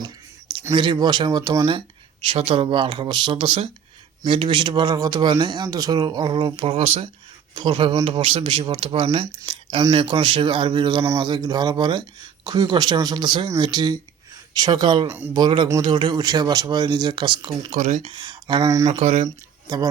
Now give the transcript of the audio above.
মেয়েটির বয়স এখন বর্তমানে 17 বা 18 বছর চলতেছে। মেয়েটি বেশি পড়া করতে পারে না, এখন তো ছোটো অল্প অল্প পড়ছে, 4-5 পর্যন্ত পড়ছে, বেশি পড়তে পারে না। এমনি কোরআন শরীফ, আরবি, রোজা নামাজ এগুলো ভালো পারে। খুবই কষ্ট এখন চলতেছে। মেয়েটি সকাল ভোরবেলা ঘুমোতে উঠে উঠে বাসা বাড়ি নিজে কাজ করে, রান্না বান্না করে, তারপর।